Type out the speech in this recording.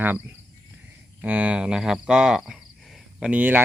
ครับ นะครับก็ วันนี้ร้าน